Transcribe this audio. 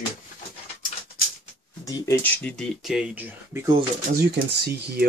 The HDD cage, because as you can see here.